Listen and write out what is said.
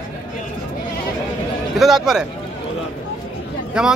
कितने दांत पर है? क्या मांग?